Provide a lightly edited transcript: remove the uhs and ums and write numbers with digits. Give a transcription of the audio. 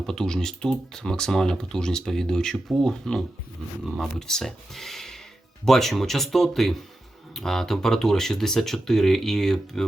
Потужність тут, максимальна потужність по відеочіпу, ну, мабуть, все. Бачимо частоти. Температура 64 і